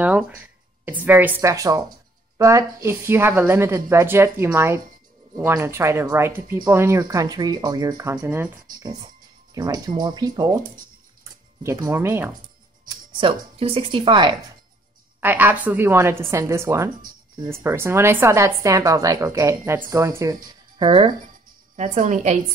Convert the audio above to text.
It's very special. But if you have a limited budget, you might want to try to write to people in your country or your continent, because you can write to more people, get more mail. So 265. I absolutely wanted to send this one to this person. When I saw that stamp, I was like, okay, that's going to her. That's only 8